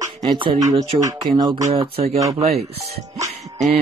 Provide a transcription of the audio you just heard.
And tell you the truth, can't no girl take your place. And